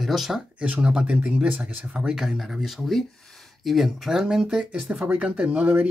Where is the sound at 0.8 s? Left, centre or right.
Centre.